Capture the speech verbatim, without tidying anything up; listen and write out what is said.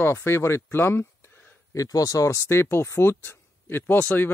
Our favorite plum. It was our staple food. It was even